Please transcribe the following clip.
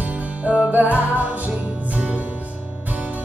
About Jesus.